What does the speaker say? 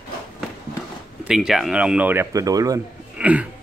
Tình trạng lòng nồi đẹp tuyệt đối luôn.